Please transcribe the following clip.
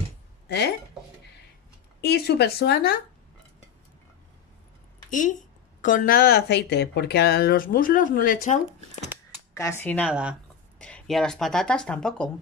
¿eh? Y súper suana y con nada de aceite, porque a los muslos no le he echado casi nada. Y a las patatas tampoco, un